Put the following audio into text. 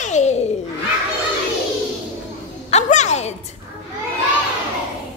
I'm great.